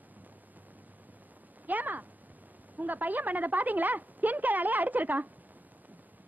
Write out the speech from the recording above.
ஏமா உங்க பையன் பண்ணதை பாத்தீங்களா? டின் கேனாலே அடிச்சிருக்கான்.